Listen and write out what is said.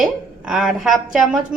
আর half চামচ।